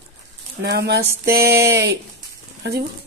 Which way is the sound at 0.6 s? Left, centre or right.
Right.